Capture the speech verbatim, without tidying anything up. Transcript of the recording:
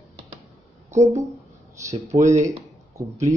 ¿Cómo se puede cumplir?